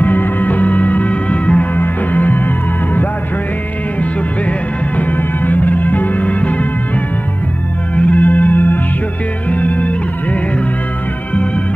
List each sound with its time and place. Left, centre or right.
0.0 s music: left
4.0 s music: left
7.9 s music: left